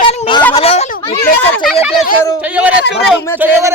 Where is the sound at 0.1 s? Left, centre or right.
Centre.